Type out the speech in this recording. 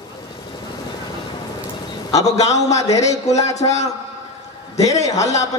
अब गाउँमा धेरै कुला छ, धेरै हल्ला पनि।